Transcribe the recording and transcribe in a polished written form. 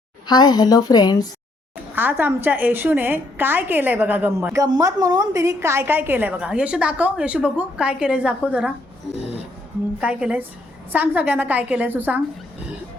Hi hello friends, आज आमच्या येशूने काय केलंय बघा. गंमत गंमत म्हणून तिने काय काय केलंय बघा. येशू दाखव, येशू बघू काय केलंय, दाखव जरा. काय केलंयस सांग सगळ्यांना, काय केलंयस तू सांग.